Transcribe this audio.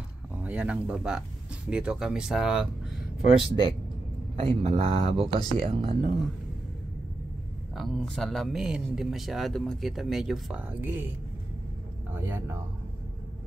Oh, ayan ang baba. Dito kami sa first deck. Ay, malabo kasi ang ano, ang salamin, hindi masyado makita, medyo foggy. Oh, ayan oh.